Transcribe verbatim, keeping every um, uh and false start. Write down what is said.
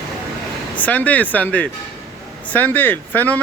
Sen değil, sen değil. Sen değil. Fenomen.